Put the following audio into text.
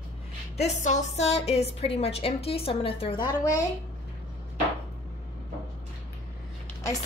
This salsa is pretty much empty, so I'm gonna throw that away. I